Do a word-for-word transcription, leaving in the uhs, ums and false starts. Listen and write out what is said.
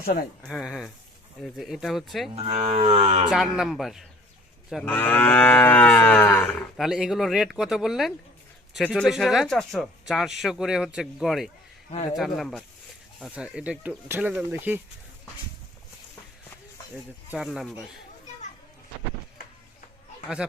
নাই। হ্যাঁ হ্যাঁ, এই যে এটা হচ্ছে চার নাম্বার, চার নাম্বার। তাহলে এগুলো রেট কত বললেন? ছেচল্লিশ হাজার চারশো। চারশো করে হচ্ছে গড়ে। এটা চার নাম্বার। আচ্ছা, এটা একটু ঠেলে দেন দেখি। এই যে চার নাম্বার। আচ্ছা।